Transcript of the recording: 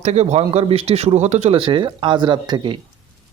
থেকে ভয়ঙ্কর বৃষ্টি শুরু হতে চলেছে আজ রাত থেকেই।